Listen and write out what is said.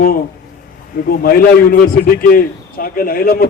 మీకు మహిళా యూనివర్సిటీకి చాకలి ఐలమ్మ.